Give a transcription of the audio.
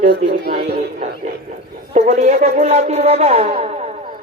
দিবি মায়ের খাতে। তো বলি, এগো গোলাপির বাবা।